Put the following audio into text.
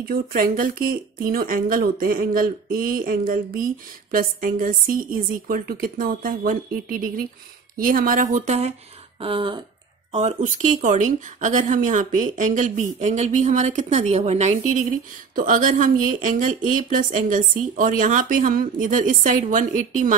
जो ट्रायंगल के तीनों एंगल होते हैं, angle A angle B plus angle C is equal to कितना होता है 180 डिग्री, ये हमारा होता है। और उसके अकॉर्डिंग अगर हम यहाँ पे एंगल बी हमारा कितना दिया हुआ है 90 डिग्री, तो अगर हम ये angle A plus angle C और यहाँ पे हम इधर इस साइड 180।